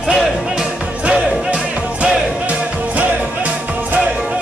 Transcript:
Hey, hey, hey, hey, hey.